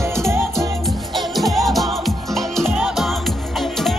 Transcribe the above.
Their tanks and their bombs and their bombs and their.